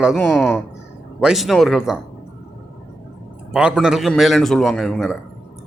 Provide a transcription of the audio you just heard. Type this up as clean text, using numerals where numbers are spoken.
அதுவும் வைஷ்ணவர்கள் தான், பார்ப்பனர்களுக்கு மேலேன்னு சொல்லுவாங்க இவங்களை.